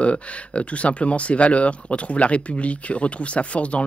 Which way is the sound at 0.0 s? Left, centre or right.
Left.